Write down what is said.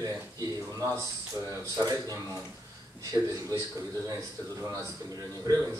І у нас в середньому ще десь близько від 11 до 12 мільйонів гривень.